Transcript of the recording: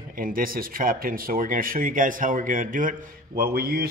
And this is trapped in. So we're gonna show you guys how we're gonna do it. What we use.